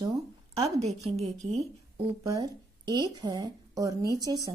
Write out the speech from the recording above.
तो अब देखेंगे कि ऊपर 1 है और नीचे।